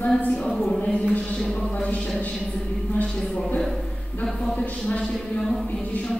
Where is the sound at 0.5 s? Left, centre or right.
Centre.